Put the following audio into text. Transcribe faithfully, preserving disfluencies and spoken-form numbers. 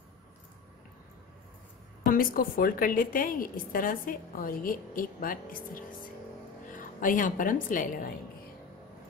हम इसको फोल्ड कर लेते हैं ये इस तरह से और ये एक बार इस तरह से, और यहाँ पर हम सिलाई लगाएंगे।